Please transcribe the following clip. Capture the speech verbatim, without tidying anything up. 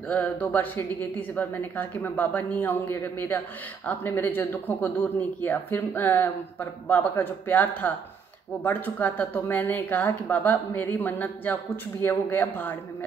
दो बार शिरडी गई, तीसरी बार मैंने कहा कि मैं बाबा नहीं आऊँगी अगर मेरा आपने मेरे जो दुखों को दूर नहीं किया। फिर पर बाबा का जो प्यार था वो बढ़ चुका था, तो मैंने कहा कि बाबा मेरी मन्नत या कुछ भी है वो गया भाड़ में, मैं।